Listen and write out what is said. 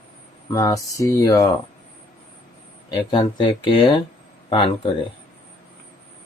মাসিয় এখান থেকে পান করে।